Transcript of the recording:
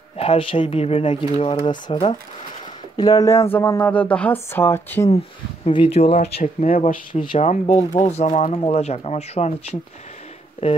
Her şey birbirine giriyor arada sırada. İlerleyen zamanlarda daha sakin videolar çekmeye başlayacağım. Bol bol zamanım olacak ama şu an için.